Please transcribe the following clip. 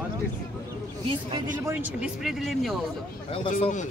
Беспредел боюнча, беспредел эмне болду? Аялдар.